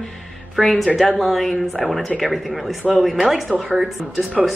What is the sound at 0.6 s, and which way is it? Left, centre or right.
Speech, centre.